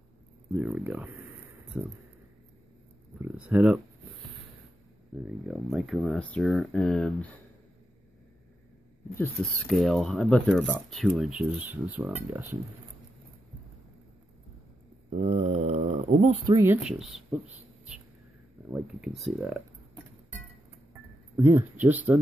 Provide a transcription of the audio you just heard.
There we go. So, put his head up. There you go, Micromaster, and just a scale. I bet they're about 2 inches. That's what I'm guessing. Almost 3 inches. Oops. Like you can see that. Yeah, just under.